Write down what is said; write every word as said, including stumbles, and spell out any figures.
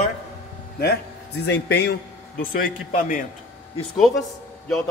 Né? Desempenho do seu equipamento. Escovas de alta